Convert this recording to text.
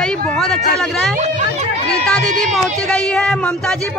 बहुत अच्छा लग रहा है। रीता दीदी पहुंच गई है, ममता जी।